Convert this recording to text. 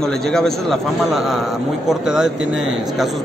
Les llega a veces la fama a muy corta edad, tiene escasos